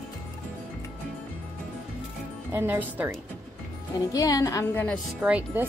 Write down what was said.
And there's 3. And again, I'm going to scrape this